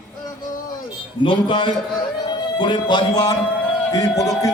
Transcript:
নৌকায় করে পাঁচবার তিনি প্রদক্ষিণ।